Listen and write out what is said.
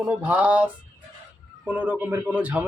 কোনো ভাঁজ, কোনো রকমের কোনো ঝামেলা।